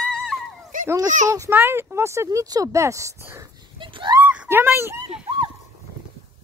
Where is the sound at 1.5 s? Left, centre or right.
Right.